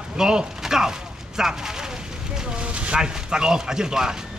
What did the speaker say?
5、9、10，来15，来这大。